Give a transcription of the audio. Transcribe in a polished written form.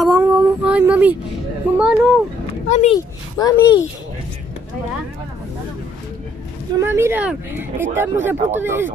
Vamos, vamos, ay, mami. Mamá, no. Mami, mami. Mamá, mira, estamos a punto de